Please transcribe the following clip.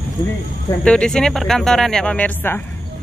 Tuh di sini perkantoran ya pemirsa.